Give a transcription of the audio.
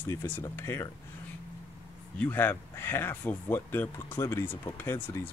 If it's in a parent, you have half of what their proclivities and propensities